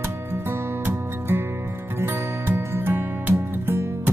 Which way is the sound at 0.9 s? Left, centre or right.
Right.